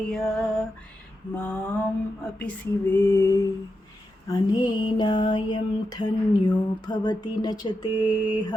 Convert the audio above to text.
మాం అపి శివే అనేనాయం ధన్యో భవతి న చ.